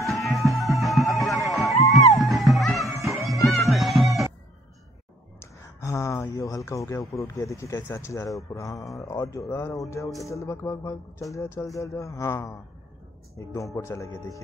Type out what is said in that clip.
अभी जाने वाला है। हाँ ये हल्का हो गया, ऊपर उठ गया। देखिए कैसे अच्छा जा रहा है ऊपर। हाँ और जो आ रहा, उठ जा उठ जा, चल भाग भाग भाग, चल जा चल चल जा। हाँ एकदम ऊपर चला गया देखिए।